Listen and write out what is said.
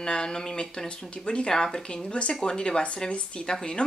Non mi metto nessun tipo di crema perché in 2 secondi devo essere vestita, quindi non